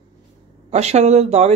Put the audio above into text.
Aşağıda da davet